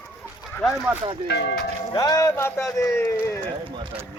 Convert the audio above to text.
જય માતાજી. જય માતાજી. જય માતાજી.